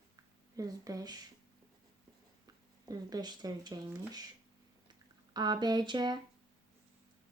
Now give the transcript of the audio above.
105 105 dereceymiş. ABC.